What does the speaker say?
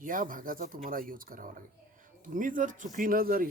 या भागाचा तुम्हाला यूज करावा लागेल. तुम्ही जर चुकीनं जर